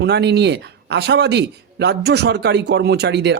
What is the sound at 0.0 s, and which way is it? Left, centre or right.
Speech, right.